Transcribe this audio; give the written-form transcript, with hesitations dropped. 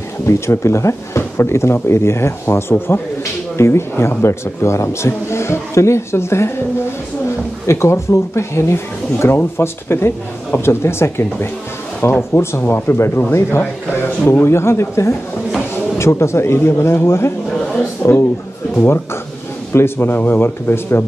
बीच में पिलर है, बट इतना एरिया है, वहाँ सोफ़ा, टीवी, यहाँ बैठ सकते हो आराम से। चलिए चलते हैं एक और फ्लोर पे, यानी ग्राउंड फर्स्ट पे थे, अब चलते हैं सेकंड पे। ऑफ कोर्स वहाँ पे बेडरूम नहीं था, तो यहाँ देखते हैं छोटा सा एरिया बनाया हुआ है और वर्क प्लेस बनाया हुआ है। वर्क प्लेस पे आप।